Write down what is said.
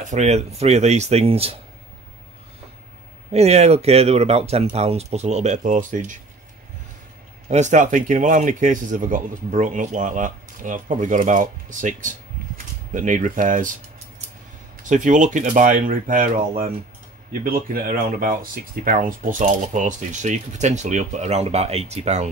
Three of these things. Yeah, okay, they were about £10 plus a little bit of postage. And I start thinking, well, how many cases have I got that's broken up like that? And I've probably got about 6 that need repairs. So if you were looking to buy and repair all them, you'd be looking at around about £60 plus all the postage. So you could potentially up at around about £80.